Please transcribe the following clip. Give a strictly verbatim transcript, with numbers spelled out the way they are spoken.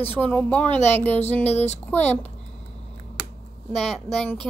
This little bar that goes into this clip that then can